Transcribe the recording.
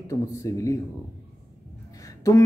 तो मुझसे मिली हो। तुम।